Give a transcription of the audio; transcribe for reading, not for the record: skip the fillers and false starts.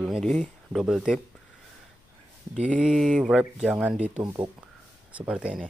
Sebelumnya di double tip, di wrap, jangan ditumpuk seperti ini.